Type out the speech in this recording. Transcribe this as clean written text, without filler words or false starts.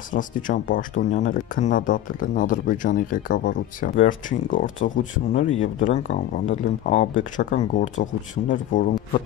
Բարձրաստիճան պաշտոնյաները քննադատել են Ադրբեջանի ղեկավարության վերջին գործողությունները և դրանք անվանել են ահաբեկչական գործողություններ, որոնք։